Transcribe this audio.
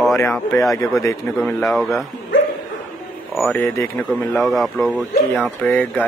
और यहाँ पे आगे को देखने को मिल रहा होगा और ये देखने को मिल रहा होगा आप लोगों को कि यहाँ पे गाय।